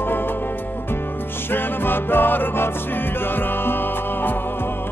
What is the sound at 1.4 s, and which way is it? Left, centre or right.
Music, left.